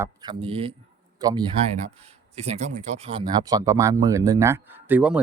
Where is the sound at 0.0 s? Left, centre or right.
Centre.